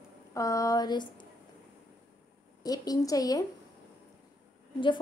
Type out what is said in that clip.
और ये पिन चाहिए जो।